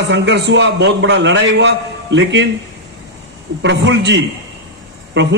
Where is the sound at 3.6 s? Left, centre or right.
Right.